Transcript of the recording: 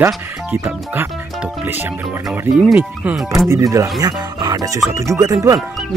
Kita buka toples yang berwarna-warni ini nih. Pasti di dalamnya ada sesuatu juga teman-teman.